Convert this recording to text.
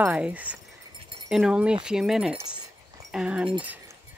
In only a few minutes. And